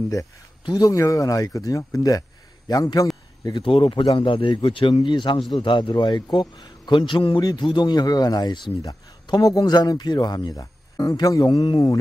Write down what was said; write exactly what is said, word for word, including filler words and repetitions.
두 동이 허가가 나 있거든요. 근데 양평 이렇게 도로 포장 다 돼 있고 전기 상수도 다 들어와 있고 건축물이 두 동이 허가가 나 있습니다. 토목공사는 필요합니다. 양평 용문.